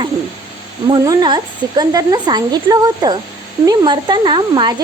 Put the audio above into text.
नाही. म्हणूनच सिकंदरनं सांगितलं होतं, मी मरताना माझे.